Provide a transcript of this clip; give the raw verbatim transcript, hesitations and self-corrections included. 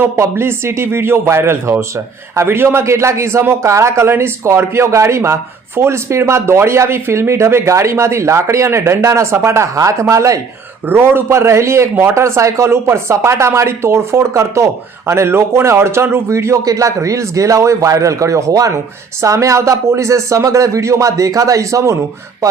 Publicity video viral થયો છે. આ વિડીયોમાં કેટલાક ઈસમો કાળા કલરની સ્કોર્પિયો ગાડીમાં ફૂલ સ્પીડમાં દોડી આવી ફિલ્મી ઢબે ગાડીમાંથી લાકડી અને દંડાના સપાટા હાથમાં લઈ રોડ ઉપર રહેલી એક મોટરસાયકલ ઉપર સપાટા મારી તોડફોડ કરતો અને લોકોને અડચણરૂપ વિડીયો કેટલાક રીલ્સ ઘેલાઓએ વાયરલ કર્યો હોવાનું સામે આવતા પોલીસે સમગ્ર વિડીયોમાં દેખાતા ઈસમોનું.